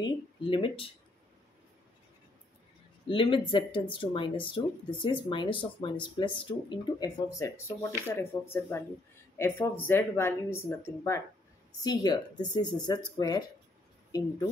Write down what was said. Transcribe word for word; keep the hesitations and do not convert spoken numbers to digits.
Limit limit z tends to minus two, this is minus of minus plus two into f of z. So what is our f of z value? F of z value is nothing but, see here, this is z square into